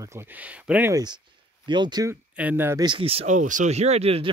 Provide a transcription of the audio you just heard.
But anyways, the old coot, and basically, oh, so here I did a